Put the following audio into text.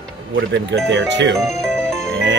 Would have been good there too.